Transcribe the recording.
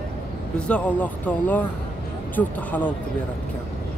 Bizni Alloh taolo jufti halol qilib berar ekan.